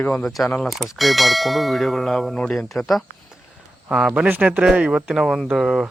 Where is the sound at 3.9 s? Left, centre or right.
Centre.